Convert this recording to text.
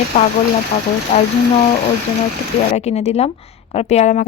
পাগল না পাগল, তার জন্য ওর জন্য একটু পেয়ারা কিনে দিলাম, কারণ পেয়ারা মাখা।